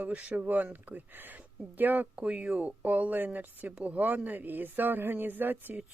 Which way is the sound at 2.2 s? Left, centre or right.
Centre.